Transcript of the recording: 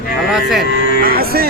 ভালো আছেন? আছি।